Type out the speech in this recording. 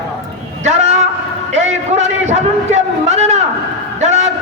যারা এই কোরআনী শাসনকে মানে না, যারা।